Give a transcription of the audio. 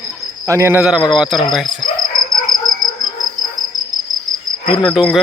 आणि या नजारा बघा वातावरण बाहेरचं, पूर्ण डोंगर.